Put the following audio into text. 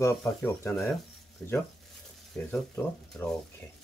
밖에 없잖아요. 그죠? 그래서 또 이렇게.